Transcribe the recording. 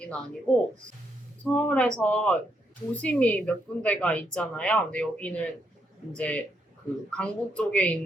아니고 서울에서 도심이 몇 군데가 있잖아요. 근데 여기는 이제 그 강북 쪽에.